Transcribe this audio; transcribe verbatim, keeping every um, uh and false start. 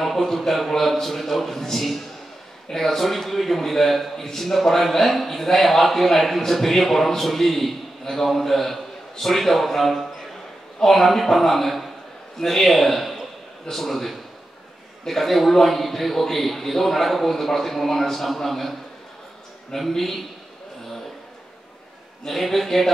கோத்து விட்டார் போல அப்படின்னு சொல்லி டவுட் இருந்துச்சு. எனக்கு அதை சொல்லி புரிய வைக்க முடியல. இது சின்ன படம் இல்லை, இதுதான் என் வாழ்க்கையை நான் எடுத்து வச்ச பெரிய படம்னு சொல்லி எனக்கு அவங்கள்ட்ட சொல்லிட்டேன். ஒரு நாள் அவங்க நம்பி பண்ணாங்க. நிறைய என்ன சொல்கிறது, இந்த கதையை உள்வாங்கிக்கிட்டு ஓகே இது ஏதோ நடக்க போகுது இந்த படத்தின் மூலமாக நினச்சி நம்பினாங்க. நம்பி நிறைய பேர் கேட்டாங்க.